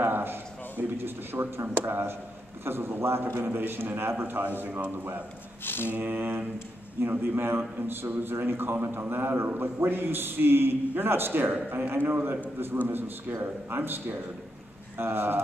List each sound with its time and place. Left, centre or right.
0.0 s a man's voice: right
5.6 s mantra: left
5.9 s a man's voice: right